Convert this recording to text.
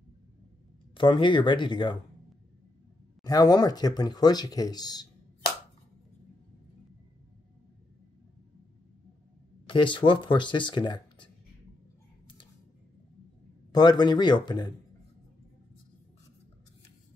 From here, you're ready to go. Now one more tip when you close your case. This will of course disconnect. But when you reopen it,